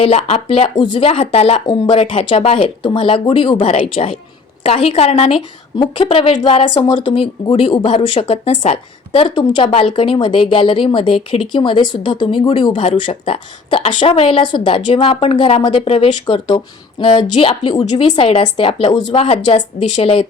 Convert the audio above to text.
आपल्या उजव्या हाताला उंबरठ्याच्या बाहेर तुम्हाला गुढी उभारायची आहे. काही कारणाने मुख्य प्रवेशद्वारासमोर तुम्ही गुढी उभारू शकत नसाल तर तुमच्या बाल्कनीमध्ये, गॅलरीमध्ये, खिडकीमध्ये सुद्धा तुम्ही गुढी उभारू शकता. तर अशा वेळेला सुद्धा जेव्हा आपण घरामध्ये प्रवेश करतो, जी आपली उजवी साईड असते, आपला उजवा हात ज्या दिशेला येतो.